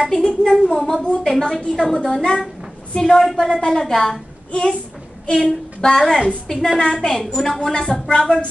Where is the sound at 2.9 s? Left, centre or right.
Centre.